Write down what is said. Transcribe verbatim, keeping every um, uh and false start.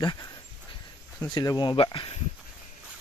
Saan sila bumaba?